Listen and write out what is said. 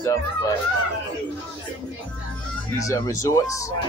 Stuff. These resorts.